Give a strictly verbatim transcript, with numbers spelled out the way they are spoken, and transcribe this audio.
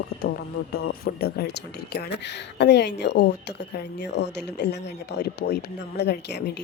ഒക്കെ തുറന്നു കേട്ടോ, ഫുഡൊക്കെ കഴിച്ചുകൊണ്ടിരിക്കുകയാണ്. അത് കഴിഞ്ഞ് ഓത്തൊക്കെ കഴിഞ്ഞ് ഓതലും എല്ലാം കഴിഞ്ഞപ്പോൾ അവർ പോയി. പിന്നെ നമ്മൾ കഴിക്കാൻ വേണ്ടി.